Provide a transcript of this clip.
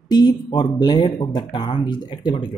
Tip or blade of the tongue is the active articulator.